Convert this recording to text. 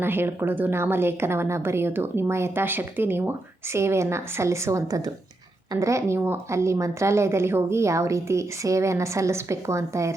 ಹೇಳ್ಕೊಳ್ಳೋದು, ನಾಮಲೇಖನವನ್ನು ಬರೆಯೋದು, ನಿಮ್ಮ ಯಥಾಶಕ್ತಿ ನೀವು ಸೇವೆಯನ್ನು ಸಲ್ಲಿಸುವಂಥದ್ದು. ಅಂದರೆ ನೀವು ಅಲ್ಲಿ ಮಂತ್ರಾಲಯದಲ್ಲಿ ಹೋಗಿ ಯಾವ ರೀತಿ ಸೇವೆಯನ್ನು ಸಲ್ಲಿಸಬೇಕು ಅಂತ.